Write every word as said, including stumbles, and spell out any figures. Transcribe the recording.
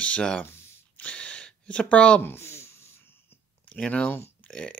Uh, it's a problem, you know.